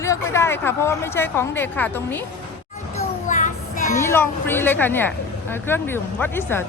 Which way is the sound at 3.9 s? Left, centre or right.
Centre.